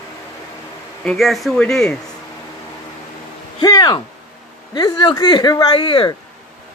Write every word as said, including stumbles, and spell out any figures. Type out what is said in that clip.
And guess who it is? Him. This little kid right here.